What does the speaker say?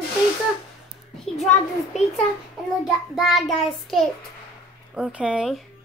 Pizza. He dropped his pizza and the bad guy escaped. Okay.